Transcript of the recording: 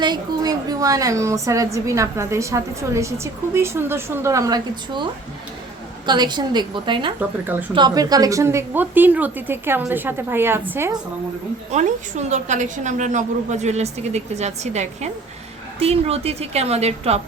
আলাইকুম এভরিওয়ান, আমি মোসারাত জেবিন আপনাদের সাথে চলে এসেছি। খুবই সুন্দর সুন্দর আমরা কিছু কালেকশন দেখবো, তাই না? টপের কালেকশন। টপের কালেকশন দেখবো। তিন রতি থেকে আমাদের সাথে ভাইয়া আছে। আসসালামু আলাইকুম। অনেক সুন্দর কালেকশন আমরা নবরূপা জুয়েলার্স থেকে দেখতে যাচ্ছি। দেখেন, তিন রতি থেকে আমাদের টপ।